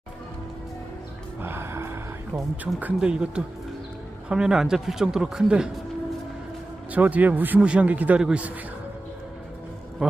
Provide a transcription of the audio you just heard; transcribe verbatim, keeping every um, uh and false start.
와, 이거 엄청 큰데 이것도 화면에 안 잡힐 정도로 큰데 저 뒤에 무시무시한 게 기다리고 있습니다. 와.